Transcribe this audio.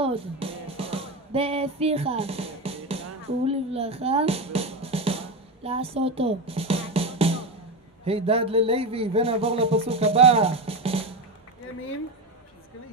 בפיך ולבבך לעשותו. הידד ללוי, ונעבור לפסוק הבא. ימים.